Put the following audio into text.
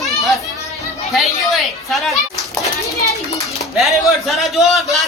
બસ, થઈ ગયું ભાઈ. સરસ, વેરી ગુડ, સરસ. જો ગ્લાસ.